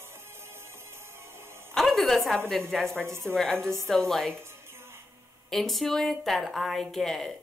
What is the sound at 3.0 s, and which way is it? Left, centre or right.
Speech, right.